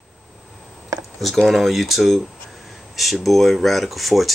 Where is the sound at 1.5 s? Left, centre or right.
Centre.